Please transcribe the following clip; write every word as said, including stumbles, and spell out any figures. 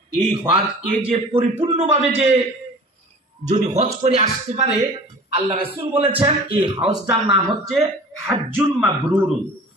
এই হজ এ যে পরিপূর্ণভাবে যে যদি হজ করে আসতে পারে, আল্লাহ রাসূল বলেছেন এই হজটার নাম হচ্ছে হাজ্জুন মাবরুরুন।